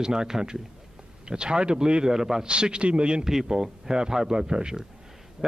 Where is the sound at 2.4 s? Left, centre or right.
Right.